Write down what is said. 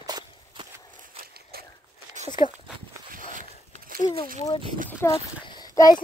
Let's go. See the woods and stuff. Guys.